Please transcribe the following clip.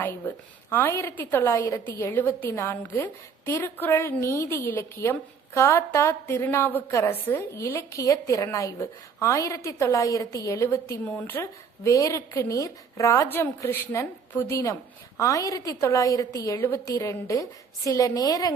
ஆய்வு. 1974 திருக்குறள் நீதி இலக்கியம் க. த. திருநாவுக்கரசு இலக்கிய திறனாய்வு. 1973 வேருக்கு நீர் ராஜம் கிருஷ்ணன் புதினம். 1972 சில நேர.